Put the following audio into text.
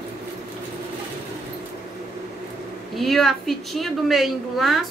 E a fitinha do meio do laço.